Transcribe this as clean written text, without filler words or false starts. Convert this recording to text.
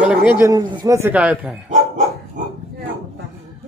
लग रही है जिनमें शिकायत है।